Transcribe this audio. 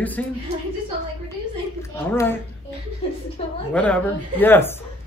Reducing? I just don't like reducing. All right. Whatever. Yes.